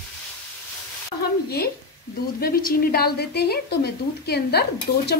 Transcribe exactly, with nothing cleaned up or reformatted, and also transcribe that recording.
हम ये दूध में भी चीनी डाल देते हैं। तो मैं दूध के अंदर दो चम्मच।